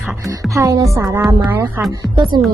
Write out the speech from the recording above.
ค่ะ ภายในศาลาไม้นะคะ ก็จะมี